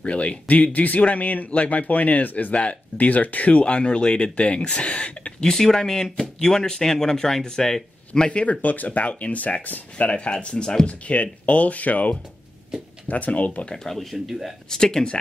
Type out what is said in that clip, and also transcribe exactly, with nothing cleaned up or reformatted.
Really? Do you, do you see what I mean? Like, my point is, is that these are two unrelated things. You see what I mean? Do you understand what I'm trying to say? My favorite books about insects that I've had since I was a kid all show, that's an old book, I probably shouldn't do that. Stick insects.